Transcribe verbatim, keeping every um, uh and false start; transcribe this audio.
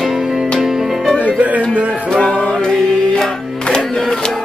Leven in de gloria, in de.